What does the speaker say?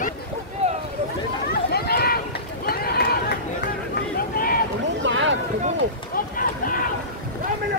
معاك.